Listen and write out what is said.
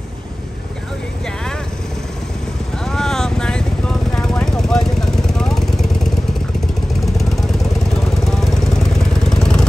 Chào chị dạ. Đó, hôm nay Tiến Cương ra quán cà phê cho tình có.